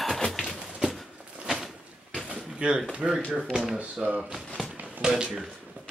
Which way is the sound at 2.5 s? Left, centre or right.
Right.